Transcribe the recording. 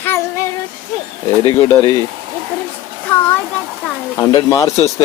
100 వచ్చాయి. Very good Hari. ఇప్పుడు star పెట్టాలి. 100 మార్క్స్ వస్తే.